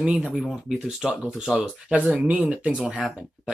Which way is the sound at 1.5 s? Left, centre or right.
Centre.